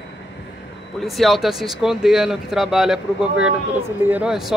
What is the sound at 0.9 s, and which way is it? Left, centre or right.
Speech, centre.